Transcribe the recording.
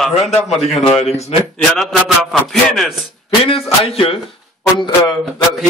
Hören darf man dich ja neuerdings, ne? Ja, das darf man. Penis. Penis, Eichel und